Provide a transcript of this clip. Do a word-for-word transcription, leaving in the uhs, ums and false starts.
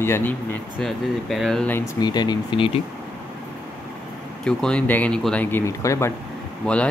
জানি ম্যাথসে আছে যে parallel lines meet at infinity. কেউ কোনোদিন দেখেনি কোথায় গিয়ে মিট করে, বাট বলা হয়।